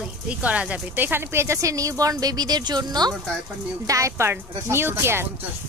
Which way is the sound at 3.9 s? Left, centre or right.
Right.